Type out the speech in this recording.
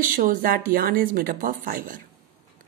Shows that yarn is made up of fiber.